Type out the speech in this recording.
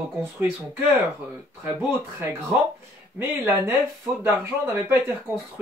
Reconstruit son chœur, très beau, très grand, mais la nef, faute d'argent, n'avait pas été reconstruite.